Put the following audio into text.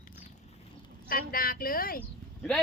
ตัดดากเลย